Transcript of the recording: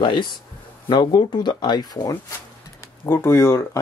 Device. Now go to the iPhone, go to your